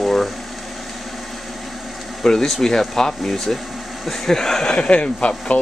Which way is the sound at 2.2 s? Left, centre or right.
Centre.